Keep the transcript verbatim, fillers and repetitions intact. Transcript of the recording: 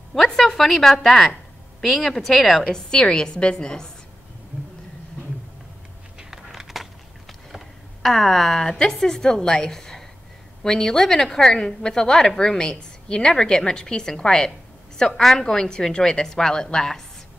What's so funny about that? Being a potato is serious business. Ah, this is the life. When you live in a carton with a lot of roommates, you never get much peace and quiet. So I'm going to enjoy this while it lasts.